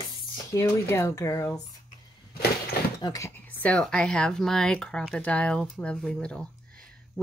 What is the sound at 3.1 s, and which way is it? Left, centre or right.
Speech, left.